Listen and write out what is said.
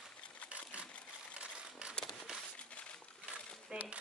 네.